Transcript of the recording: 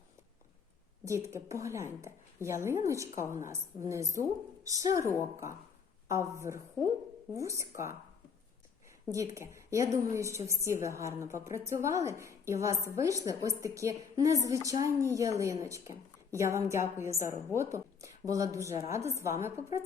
Дітки, погляньте, ялиночка у нас внизу широка, а вверху вузька. Дітки, я думаю, що всі ви гарно попрацювали і у вас вийшли ось такі незвичайні ялиночки. Я вам дякую за роботу, була дуже рада з вами попрацювати.